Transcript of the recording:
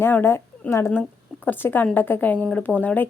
അവിടെ നടന്ന് കുറച്ച് കണ്ടൊക്കെ കഴിഞ്ഞ് ഇങ്ങോട്ട് പോകുന്നു. അവിടെ.